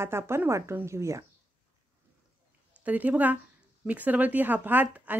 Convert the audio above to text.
आपण वाटून घेऊया. तर इथे बघा मिक्सरवरती हा भात आणि